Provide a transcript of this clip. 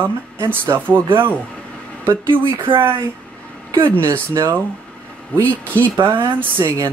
And stuff will go. But do we cry? Goodness no. We keep on singing.